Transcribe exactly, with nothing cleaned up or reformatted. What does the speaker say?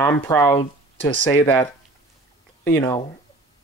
I'm proud to say that, you know,